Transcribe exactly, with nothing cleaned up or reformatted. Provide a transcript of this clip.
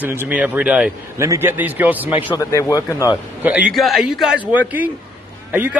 Listening to me every day. Let me get these girls to make sure that they're working though. Are you guys, are you guys working? Are you guys?